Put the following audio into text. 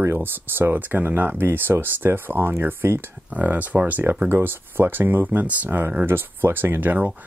So it's going to not be so stiff on your feet as far as the upper goes, flexing movements, or just flexing in general.